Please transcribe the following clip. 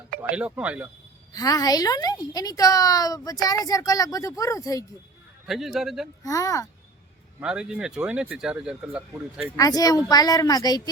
તો હાઈલો કે નો હાઈલો? હા, હાઈલો ને, એની તો 4000 કલાક બધું પૂરું થઈ ગયું. થઈ ગયું 4000? હા. મારે જે મેં જોઈ નથી 4000 કલાક પૂરી થઈ. આજે હું પાર્લરમાં ગઈ હતી.